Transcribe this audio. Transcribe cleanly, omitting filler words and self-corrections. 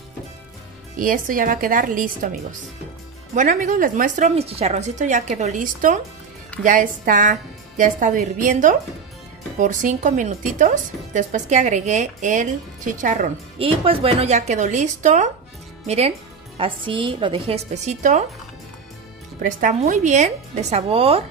Y esto ya va a quedar listo, amigos. Bueno, amigos, les muestro mi chicharroncito ya quedó listo. Ya ha estado hirviendo por 5 minutitos después que agregué el chicharrón. Y pues bueno, ya quedó listo. Miren, así lo dejé espesito. Pero está muy bien de sabor.